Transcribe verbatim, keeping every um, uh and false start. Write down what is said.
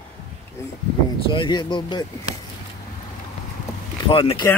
Okay, go inside here a little bit. Pardon the camera.